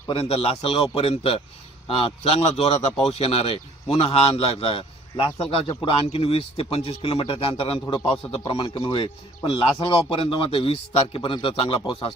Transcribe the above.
पर्यंत लासलगावपर्यंत चांगला जोराचा पाऊस येणार आहे म्हणून हा अंदाज आहे. लासलगावच्या पुढे आणखीन 20 ते 25 किलोमीटरच्या अंतराने थोडं पावसाचं प्रमाण कमी होईल, पण लासलगावपर्यंत मात्र 20 तारखेपर्यंत चांगला पाऊस असणार.